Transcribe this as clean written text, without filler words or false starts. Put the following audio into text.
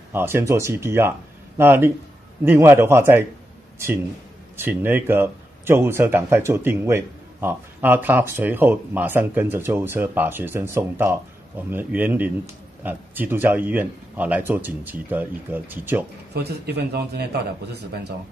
啊，先做 CPR。那另外的话，再请那个救护车赶快做定位啊，他随后马上跟着救护车把学生送到我们员林基督教医院啊来做紧急的一个急救。所以这是1分钟之内到达，不是10分钟。